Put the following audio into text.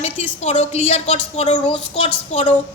Amethyst পরো, clear quartz পরো, রোজ quartz পরো।